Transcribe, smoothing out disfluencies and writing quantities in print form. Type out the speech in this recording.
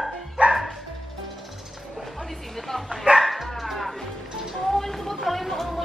Oh, di sini toh ternyata. Oh, ini buat kalian mau.